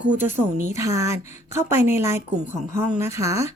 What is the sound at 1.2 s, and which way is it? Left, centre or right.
Speech, left.